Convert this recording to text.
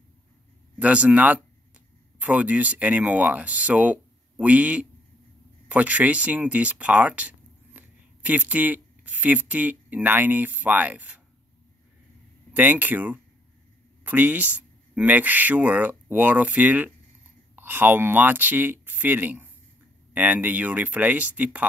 Does not produce anymore. So we purchasing this part 50 50 95. Thank you. Please make sure water fill how much filling and you replace the part.